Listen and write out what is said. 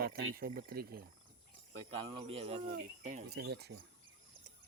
332 કે. પછી કાલનો 2000 ત્રણ. હેઠ છે.